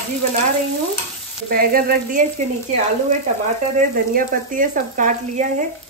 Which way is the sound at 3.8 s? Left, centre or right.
Right.